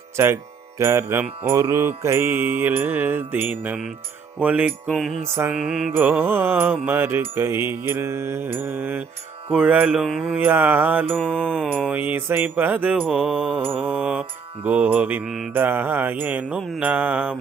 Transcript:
சக்கரம் ஒரு கையில் தினம் ஒலிக்கும் சங்கோ மறு கையில் குழலும் யாழும் இசைப்பதுவோ கோவிந்தா எனும்.